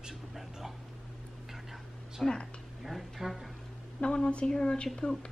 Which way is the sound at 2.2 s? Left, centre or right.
Left.